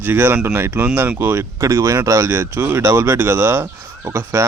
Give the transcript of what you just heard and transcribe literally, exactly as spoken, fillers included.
జిగాలంటున్నా. ఇట్లా ఉందనుకో ఎక్కడికి పోయినా ట్రావెల్ చేయొచ్చు. ఈ డబుల్ బెడ్ కదా, ఒక ఫ్యామిలీ.